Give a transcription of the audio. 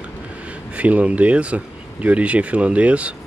Finlandesa, de origem finlandesa.